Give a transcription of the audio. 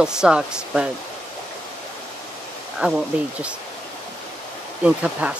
Sucks, but I won't be just incapacitated.